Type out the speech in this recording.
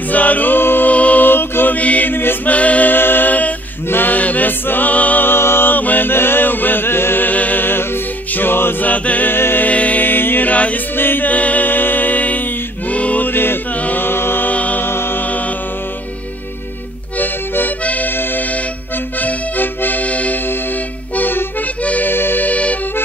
За руку він візьме, небеса мене введе, що за день радісний день буде там.